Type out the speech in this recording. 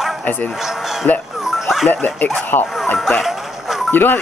As in, let the eggs hop like that. You don't have.